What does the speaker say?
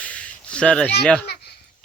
સરસ, લ્યો.